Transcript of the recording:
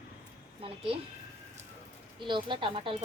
మనకి ఈ లోపల టమాటాలు.